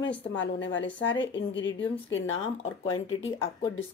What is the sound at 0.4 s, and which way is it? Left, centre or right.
Speech, left.